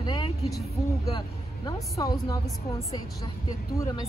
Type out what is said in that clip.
Né, que divulga não só os novos conceitos de arquitetura, mas